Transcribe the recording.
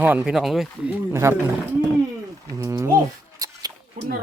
ห่อนพี่น้องด้วยนะครับ คุณ